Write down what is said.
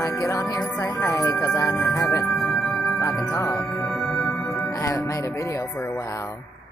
I get on here and say hey, because I haven't, if I can talk, I haven't made a video for a while.